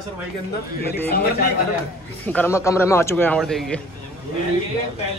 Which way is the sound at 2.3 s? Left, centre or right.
Centre.